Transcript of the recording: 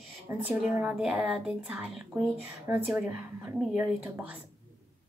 Non si volevano addensare, alcuni non si volevano ammorbidire, ho detto basta.